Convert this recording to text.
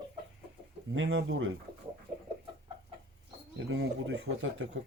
Не надурив. Я думав, будуть хватати така.